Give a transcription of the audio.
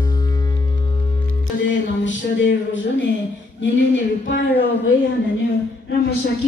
De lamsho de rojone, nene ne vipairo vei hana nou, Ramai shaki.